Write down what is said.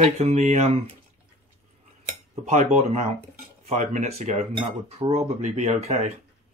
Taken the pie bottom out 5 minutes ago, and that would probably be okay.